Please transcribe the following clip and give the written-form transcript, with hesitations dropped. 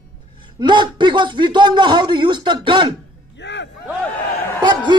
Not because we don't know how to use the gun, but we